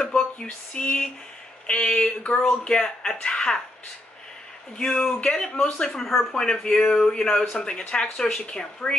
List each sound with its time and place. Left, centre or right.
0.1 s a sound: centre
0.7 s speech: centre
4.7 s speech: centre
6.3 s speech: centre
8.2 s speech: centre